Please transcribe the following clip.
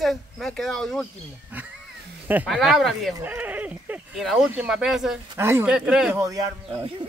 Me he quedado de último. Palabra, viejo. Y las últimas veces, ay, ¿qué crees? Odiarme.